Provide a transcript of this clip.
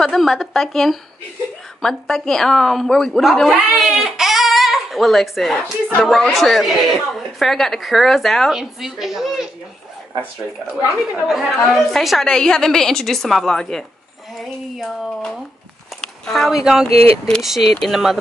For the motherfucking, what are we doing? What Lex said. The road trip. Farrah got the curls out. I straight got away. Hey Sade, you haven't been introduced to my vlog yet. Hey y'all. How we gonna get this shit in the mother?